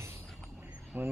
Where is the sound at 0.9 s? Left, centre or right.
Right.